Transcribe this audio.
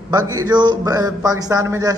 बाकी जो पाकिस्तान में जैसे।